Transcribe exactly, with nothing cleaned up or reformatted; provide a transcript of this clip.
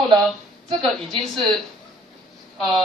后呢，这个已经是呃。